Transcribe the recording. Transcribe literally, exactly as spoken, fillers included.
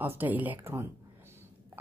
Of the electron.